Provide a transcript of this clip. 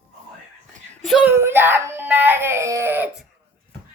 Söylenmedi.